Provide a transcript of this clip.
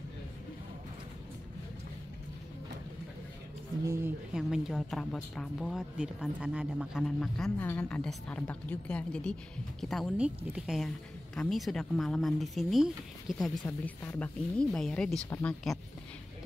Ini yang menjual perabot-perabot, di depan sana ada makanan-makanan, ada Starbucks juga. Jadi kita unik, jadi kayak kami sudah kemalaman di sini, kita bisa beli Starbucks ini, bayarnya di supermarket.